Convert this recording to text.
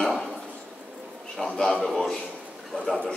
שעמדה בראש ועדת.